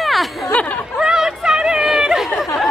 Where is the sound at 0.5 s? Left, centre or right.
Left.